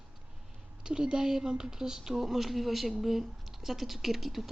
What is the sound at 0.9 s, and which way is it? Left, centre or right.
A woman's voice, centre.